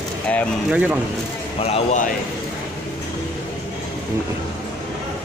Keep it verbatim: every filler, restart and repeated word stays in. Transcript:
M. Ya, ya Bang. Melawai. Mm.